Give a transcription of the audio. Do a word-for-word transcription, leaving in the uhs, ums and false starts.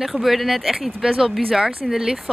Er gebeurde net echt iets best wel bizars. In de lift.